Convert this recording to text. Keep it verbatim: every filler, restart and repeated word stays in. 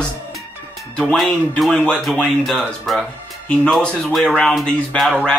Dwayne doing what Dwayne does, bruh. He knows his way around these battle rap.